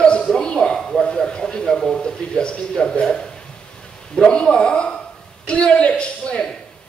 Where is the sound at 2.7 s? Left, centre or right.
Centre.